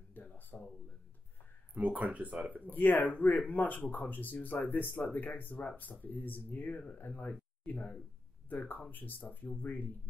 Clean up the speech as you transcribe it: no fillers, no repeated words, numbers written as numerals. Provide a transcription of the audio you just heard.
De La Soul and more conscious side of hip hop. Yeah, really, much more conscious. He was like this, like the gangster rap stuff, it isn't new, and like, you know, the conscious stuff, you're really